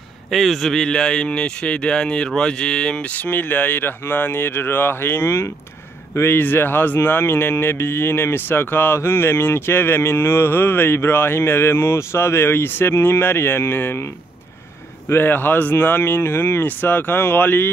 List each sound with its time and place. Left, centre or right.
0.3 s speech: centre; by 17.6 s left